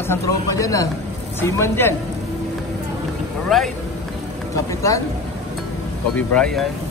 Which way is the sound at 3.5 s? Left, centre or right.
Centre.